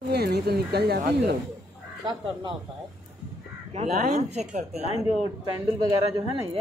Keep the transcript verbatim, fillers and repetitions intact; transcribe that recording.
हुए नहीं तो निकल जाते हैं लोग। क्या करना होता है? क्या लाइन चेक करते हैं। लाइन जो पेंडुल वगैरह जो है ना ये।